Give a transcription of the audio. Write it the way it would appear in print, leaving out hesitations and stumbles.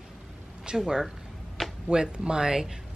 To work with my